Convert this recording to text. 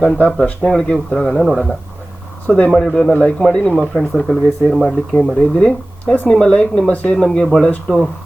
ಅಂತ ಪ್ರಶ್ನೆಗಳಿಗೆ ಉತ್ತರಗಳನ್ನು ನೋಡೋಣ. ಸೊ ದಯಮಾಡಿ ವಿಡಿಯೋನ ಲೈಕ್ ಮಾಡಿ, ನಿಮ್ಮ ಫ್ರೆಂಡ್ ಸರ್ಕಲ್ಗೆ ಶೇರ್ ಮಾಡಲಿಕ್ಕೆ ಮರೆಯದಿರಿ. ಎಸ್, ನಿಮ್ಮ ಲೈಕ್, ನಿಮ್ಮ ಶೇರ್ ನಮಗೆ ಬಹಳಷ್ಟು.